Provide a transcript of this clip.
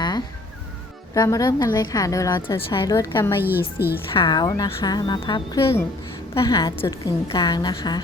เรามาเริ่มกันเลยค่ะ โดยเราจะใช้ลวดกำมะหยี่สีขาวนะคะ มาพับครึ่งเพื่อหาจุดกึ่งกลางนะคะ